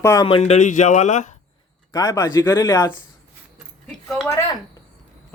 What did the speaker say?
पहा मंडळी, जेवाला काय भाजी करेल आज? फिक्क वरण.